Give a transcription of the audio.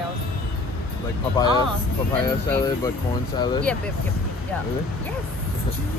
Like papaya, papaya salad, but corn salad? Yep. Yeah. Really? Yes.